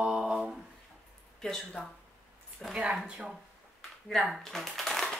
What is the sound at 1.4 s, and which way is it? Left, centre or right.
Speech, centre.